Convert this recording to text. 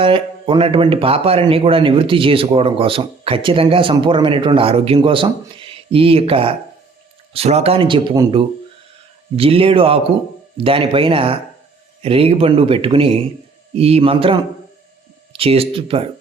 ఉన్నటువంటి పాపాలన్నీ కూడా నివృత్తి చేసుకోవడం కోసం, ఖచ్చితంగా సంపూర్ణమైనటువంటి ఆరోగ్యం కోసం ఈ యొక్క శ్లోకాన్ని చెప్పుకుంటూ జిల్లేడు ఆకు దానిపైన రేగిపండు పెట్టుకుని ఈ మంత్రం చేస్తూ.